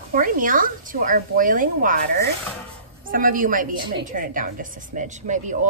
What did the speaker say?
Cornmeal to our boiling water. Some of you might be, I'm gonna turn it down just a smidge, might be old.